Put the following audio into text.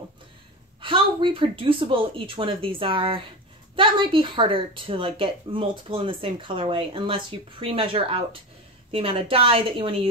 How reproducible each one of these are, that might be harder to like get multiple in the same colorway unless you pre-measure out the amount of dye that you want to use.